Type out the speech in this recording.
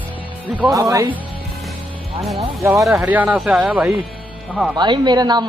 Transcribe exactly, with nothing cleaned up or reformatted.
हाँ भाई, ये हमारे हरियाणा से आया भाई। हाँ भाई मेरा नाम।